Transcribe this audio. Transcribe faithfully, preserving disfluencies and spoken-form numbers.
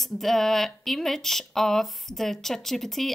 The image of the ChatGPT.